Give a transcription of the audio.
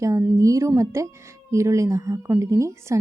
ನೀರು ಮತ್ತು ಈರುಳ್ಳಿನ ಹಾಕ್ಕೊಂಡಿದ್ದೀನಿ. ಸಣ್ಣ.